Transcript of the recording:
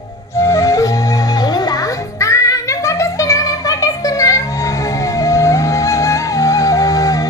అయిందా? నేను పట్టేసుకున్నా, నేను పట్టేసుకున్నా.